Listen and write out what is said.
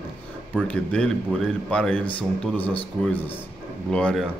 Porque dele, por ele, para ele são todas as coisas. Glória.